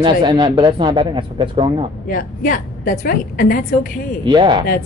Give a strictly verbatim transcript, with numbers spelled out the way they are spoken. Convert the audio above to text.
Right. And that's and that, but that's not a bad thing. That's that's growing up. Yeah, yeah, that's right. And that's okay. Yeah. That's.